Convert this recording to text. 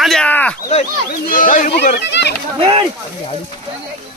द्या.